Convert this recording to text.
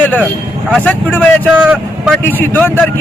असंच पिडूबाईच्या पाठीशी 2 तारखे.